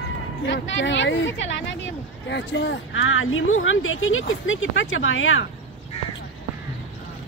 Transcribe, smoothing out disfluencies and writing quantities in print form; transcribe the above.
रखना नहीं है, चलाना भी है। हाँ लीमू हम देखेंगे किसने कितना चबाया।